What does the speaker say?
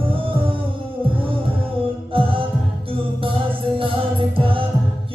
तू फासला मिटा।